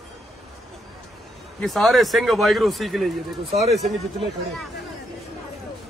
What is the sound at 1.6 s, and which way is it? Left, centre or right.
Speech, centre.